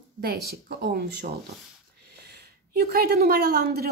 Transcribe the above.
D şıkkı olmuş oldu. Yukarıda numaralandırılan